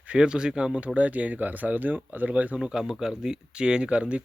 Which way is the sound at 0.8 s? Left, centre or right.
Right.